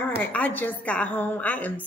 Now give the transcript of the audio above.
All right, I just got home. I am